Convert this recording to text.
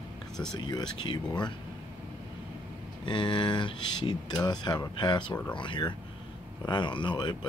Because it's a US keyboard. And she does have a password on here, but I don't know it. But